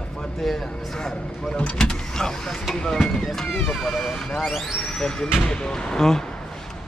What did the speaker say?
För att det är så här, kolla, jag skriver bara nära 50 minuter. Ja.